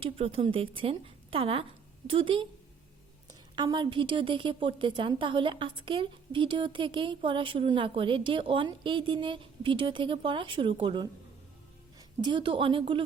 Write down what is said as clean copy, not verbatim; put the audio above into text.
প্রথম দেখছেন, তারা যদি আমার ভিডিও দেখে পড়তে চান, তাহলে আজকের ভিডিও থেকেই পড়া শুরু না করে ডে 1 এই দিনের ভিডিও থেকে পড়া শুরু করুন। যেহেতু অনেকগুলো।